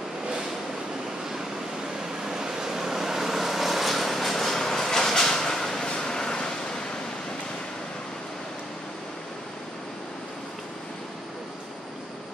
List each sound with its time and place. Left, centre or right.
2.2 s vehicle: centre